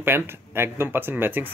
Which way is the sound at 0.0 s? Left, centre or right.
Right.